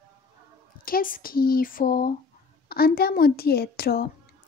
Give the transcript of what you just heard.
Che schifo! Andiamo dietro.